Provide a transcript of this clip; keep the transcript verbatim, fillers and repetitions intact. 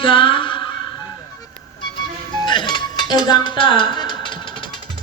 গান, এই গানটা।